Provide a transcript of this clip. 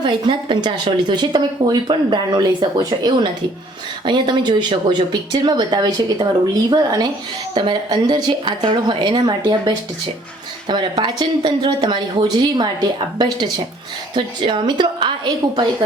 વૈદ્યનાથ પંચાસવ લીધો છે. તમે કોઈ પણ બ્રાન્ડનો લઈ શકો છો, એવું નથી. અહીંયા તમે જોઈ શકો છો, પિક્ચરમાં બતાવે છે કે તમારું લીવર અને તમારા અંદર જે આંતરડો હોય એના માટે આ બેસ્ટ છે. તમારા પાચન તંત્ર, તમારી હોજરી માટે આ બેસ્ટ છે. તો મિત્રો, આ એક ઉપાય.